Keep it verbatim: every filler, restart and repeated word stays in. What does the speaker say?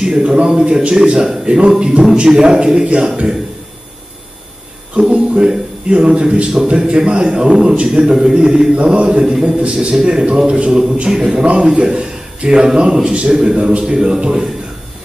Economica accesa e non ti bruci neanche le chiappe. Comunque io non capisco perché mai a uno ci debba venire la voglia di mettersi a sedere proprio sulla cucina economica che al nonno ci serve da arrostire la polenta.